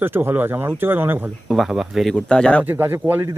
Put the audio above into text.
যথেষ্ট ভালো আছে, আমার উচ্ছে গাছ অনেক ভালো। বাহ বাহ, ভেরি গুড। তা যারা হচ্ছে গাছের কোয়ালিটি।